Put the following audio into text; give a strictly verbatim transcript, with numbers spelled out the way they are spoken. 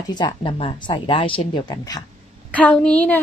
ที่จะนำมาใส่ได้เช่นเดียวกันค่ะ คราวนี้นะ